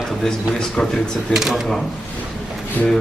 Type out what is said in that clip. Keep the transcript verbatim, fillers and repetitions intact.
Десь близько тридцяти програм.